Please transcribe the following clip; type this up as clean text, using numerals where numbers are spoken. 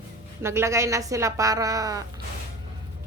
Naglagay na sila para.